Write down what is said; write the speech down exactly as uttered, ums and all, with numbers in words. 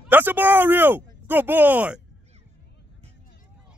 That's the ball, Rio. Good boy.